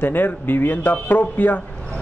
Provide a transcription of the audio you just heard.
Tener vivienda propia.